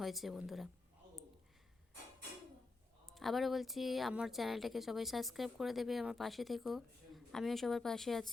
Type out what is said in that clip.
হয়েছে বন্ধুরা। আবারও বলছি, আমার চ্যানেলটাকে সবাই সাবস্ক্রাইব করে দেবে, আমার পাশে থেকো, আমিও সবার পাশে আছি।